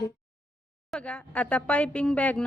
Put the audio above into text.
बघा, आता पायपिंग बॅगनं.